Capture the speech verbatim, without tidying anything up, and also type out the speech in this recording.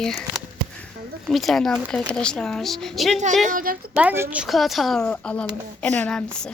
Bir tane aldık arkadaşlar. Şimdi tane alacaktık da bence çikolata al- alalım. En önemlisi.